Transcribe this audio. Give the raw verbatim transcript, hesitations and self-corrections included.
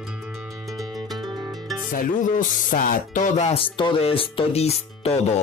Saludos a todas, todes, todis, todos.